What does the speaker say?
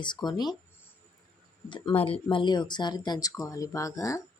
వేసుకొని మళ్ళీ ఒకసారి దంచుకోవాలి బాగా.